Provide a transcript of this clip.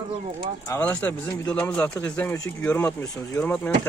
Arkadaşlar, bizim videolarımız artık izlemiyor çünkü yorum atmıyorsunuz. Yorum atmayan.